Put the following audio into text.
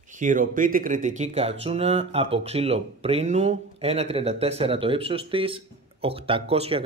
Χειροποίητη κρητική κατσούνα από ξύλο πρίνου, 1,34 το ύψος της, 800